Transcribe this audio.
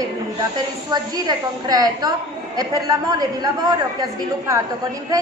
Guida per il suo agire concreto e per la mole di lavoro che ha sviluppato con impegno.